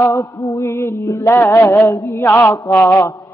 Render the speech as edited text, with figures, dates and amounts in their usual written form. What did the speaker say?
عفو الله عطا.